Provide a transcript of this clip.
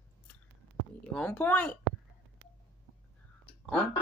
You on point. On